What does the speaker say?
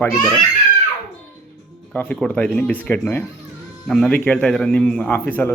ಆಗಿದ್ದಾರೆ. ಕಾಫಿ ಕೊಡ್ತಾ ಇದ್ದೀನಿ, ಬಿಸ್ಕೆಟ್ನು. ನಮ್ಮ ನವಿ ಕೇಳ್ತಾ ಇದ್ದಾರೆ, ನಿಮ್ಮ ಆಫೀಸಲ್ಲಿ.